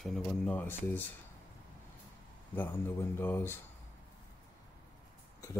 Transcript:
If anyone notices that on the windows, could